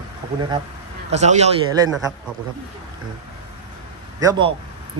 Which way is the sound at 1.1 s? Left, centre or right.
Right.